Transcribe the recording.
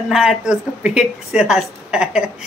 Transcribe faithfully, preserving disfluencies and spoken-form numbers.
है तो उसको पेट से रास्ता है।